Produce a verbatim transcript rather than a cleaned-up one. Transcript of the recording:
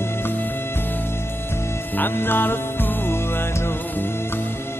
I'm not a fool, I know.